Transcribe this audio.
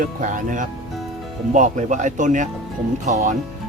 อกแขวนนะครับ ผมบอกเลยว่าไอ้ต้นเนี้ยผมถอน